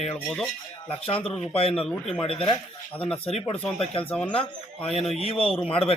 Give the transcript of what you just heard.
ಹೇಳ್ಬೋದು. ಲಕ್ಷಾಂತರ ರೂಪಾಯಿಯನ್ನು ಲೂಟಿ ಮಾಡಿದರೆ ಅದನ್ನು ಸರಿಪಡಿಸುವಂಥ ಕೆಲಸವನ್ನು ಏನು EO ಅವರು ಮಾಡಬೇಕು.